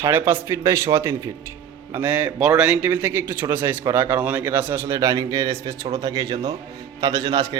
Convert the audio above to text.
5.5 feet by 3.25 fit, মানে বড় dining table থেকে একটু ছোটো সাইজ করা, কারণ অনেকের আছে আসলে ডাইনিং টেবিলের স্পেস ছোটো থাকে, এই জন্য তাদের জন্য আজকে।